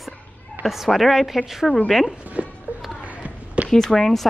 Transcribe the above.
The sweater I picked for Ruben. He's wearing size.